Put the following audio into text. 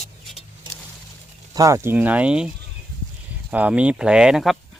ถ้ากิ่งไหน มีแผลนะครับ